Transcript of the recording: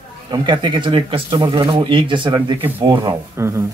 हम कहते हैं कि चलिए कस्टमर जो है ना वो एक जैसे रंग देख के बोर ना हो।